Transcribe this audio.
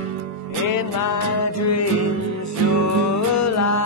In my dreams, you're alive.